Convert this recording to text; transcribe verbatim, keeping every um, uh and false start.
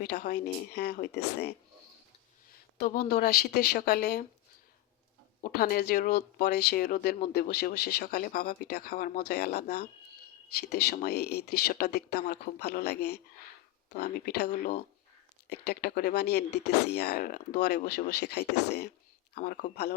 পিঠা হয়নি? হ্যাঁ, হইতেছে। তো বন্ধুরা, শীতের সকালে উঠানে যে রোদ পড়ে, সে রোদের মধ্যে বসে বসে সকালে ভাপা পিঠা খাওয়ার মজাই আলাদা। শীতের সময় এই দৃশ্যটা দেখতে আমার খুব ভালো লাগে। তো আমি পিঠাগুলো একটা একটা করে বানিয়ে দিতেছি আর দুয়ারে বসে বসে খাইতেছে, আমার খুব ভালো।